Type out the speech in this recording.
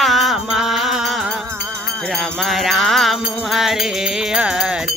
Rama Rama Ram Hare Hare.